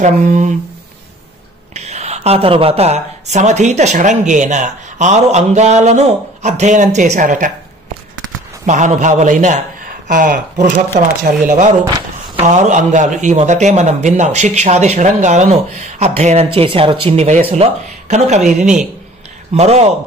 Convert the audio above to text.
ఆ తరువాత సమధీత షడంగేన 6 అంగాలను అధ్యయనం చేశారట. మహానుభావులైన ఆ పురుషోత్తమాచార్యుల వారు 6 అంగాలు ఈ మొదటే మనం విన్నాం. శిక్షాది షడంగాలను అధ్యయనం చేశారు చిన్ని వయసులో. కనుక వీరిని మరో